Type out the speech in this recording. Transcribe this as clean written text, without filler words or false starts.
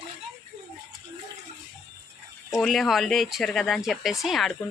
Only holiday ఇచ్చారు కదా అని చెప్పేసి ఆడుకుంటూ.